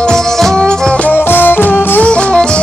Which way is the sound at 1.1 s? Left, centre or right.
Left.